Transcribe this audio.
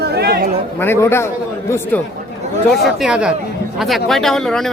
মানে গোটা দুষ্ট। 64,000। আচ্ছা, কয়টা হলো রনি?